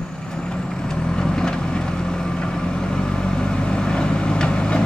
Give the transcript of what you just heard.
(no speech)